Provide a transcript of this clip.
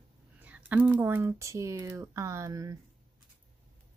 I'm going to